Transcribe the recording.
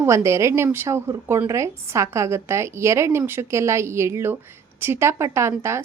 ಒಂದೆರಡು ನಿಮಿಷ ಹುರ್ಕೊಂಡ್ರೆ ಸಾಕಾಗುತ್ತೆ. 2 ನಿಮಿಷಕ್ಕೆಲ್ಲ ಎಳ್ಳು ಚಿಟಪಟ ಅಂತ.